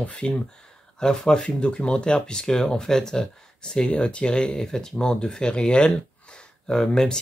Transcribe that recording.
Film, à la fois film documentaire, puisque en fait c'est tiré effectivement de faits réels, même si